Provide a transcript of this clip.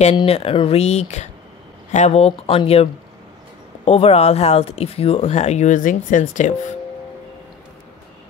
Can wreak havoc on your overall health if you are using sensitive.